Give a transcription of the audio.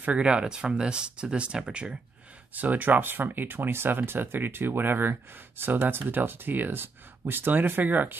Figured out it's from this to this temperature. So it drops from 827 to 32, whatever. So that's what the delta T is. We still need to figure out